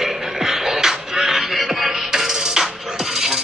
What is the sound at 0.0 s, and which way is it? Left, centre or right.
Music, centre.